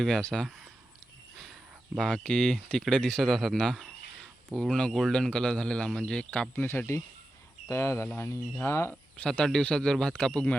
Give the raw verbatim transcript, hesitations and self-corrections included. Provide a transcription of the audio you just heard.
असा. बाकी तिकडे दिसत असत ना, पूर्ण गोल्डन कलर झालेला, म्हणजे कापणीसाठी तयार झाला. आणि ह्या सात आठ दिवसात जर भात कापूक मिळाला.